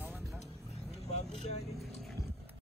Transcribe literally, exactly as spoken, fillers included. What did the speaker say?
Ini bagus ya ini.